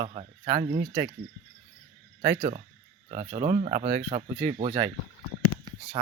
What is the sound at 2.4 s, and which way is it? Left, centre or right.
Speech, right.